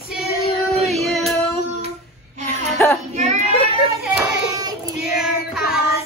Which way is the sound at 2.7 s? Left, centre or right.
Centre.